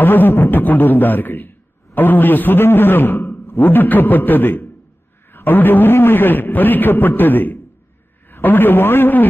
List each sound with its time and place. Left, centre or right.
0.0 s a man's voice: left